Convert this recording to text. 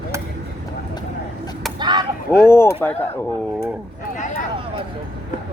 โอ้ ไปไกล โอ้โห